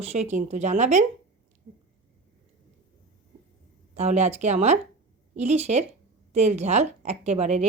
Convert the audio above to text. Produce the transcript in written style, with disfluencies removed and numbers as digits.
অবশ্যই কিন্তু জানাবেন। তাহলে আজকে আমার ইলিশের তেল ঝাল একেবারে।